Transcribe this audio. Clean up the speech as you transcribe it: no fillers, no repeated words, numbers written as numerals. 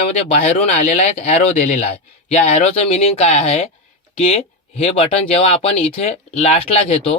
यामध्ये बाहेरून आलेला एक ॲरो दिलेला आहे. या ॲरोचं मिनिंग काय आहे की हे बटन जेव्हा आपण इथे लास्टला घेतो.